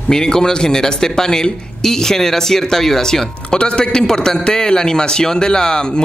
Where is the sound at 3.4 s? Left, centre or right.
Left.